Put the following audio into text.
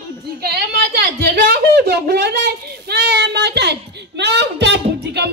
Bhutika emota dzedu akuzokuonai mai emota makutabhutika.